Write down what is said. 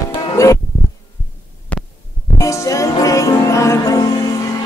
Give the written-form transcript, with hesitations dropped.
Came my way.